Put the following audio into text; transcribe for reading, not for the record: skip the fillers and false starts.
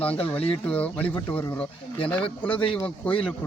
நாங்கள் வழிபட்டு வருகிறோம். எனவே குலதெய்வம் கோயிலுக்கு.